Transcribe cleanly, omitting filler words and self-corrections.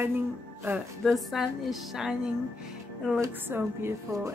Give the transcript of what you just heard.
The sun is shining. It looks so beautiful.